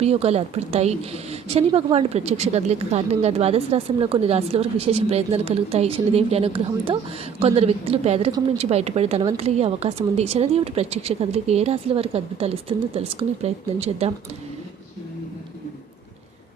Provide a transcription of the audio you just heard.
ఉపయోగాలు ఏర్పడతాయి. శని భగవానుడు ప్రత్యక్ష కదలిక కారణంగా ద్వాదశ రాశిలో కొన్ని రాశుల వరకు విశేష ప్రయత్నాలు కలుగుతాయి. శనిదేవుడి అనుగ్రహంతో కొందరు వ్యక్తులు పేదరికం నుంచి బయటపడి ధనవంతులయ్యే అవకాశం ఉంది. శనిదేవుడి ప్రత్యక్ష కదలిక ఏ రాశుల వరకు అద్భుతాలు ఇస్తుందో తెలుసుకునే ప్రయత్నం చేద్దాం.